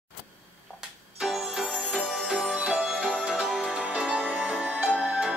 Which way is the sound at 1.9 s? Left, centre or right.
Centre.